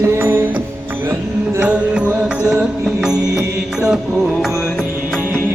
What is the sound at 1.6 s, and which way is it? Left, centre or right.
Music, centre.